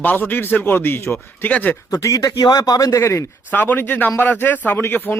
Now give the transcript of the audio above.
1200 ticket sell করে দিয়েছো, ঠিক আছে? তো টিকিটটা কিভাবে পাবেন দেখে নিন। শ্রাবণীর যে নাম্বার আছে, শ্রাবণীকে ফোন।